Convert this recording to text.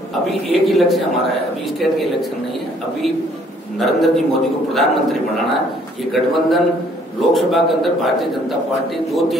अभी एक ही लक्ष्य हमारा है, अभी स्टेट के इलेक्शन नहीं है, अभी नरेंद्र जी मोदी को प्रधानमंत्री बनाना है। ये गठबंधन लोकसभा के अंदर भारतीय जनता पार्टी 2/3।